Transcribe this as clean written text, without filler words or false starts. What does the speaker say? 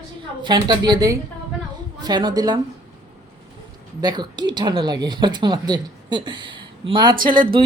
ফ্যানটা দিয়ে দেই, ফ্যানও দিলাম। দেখো কি ঠান্ডা লাগে এবার তোমাদের। মা ছেলে দুই।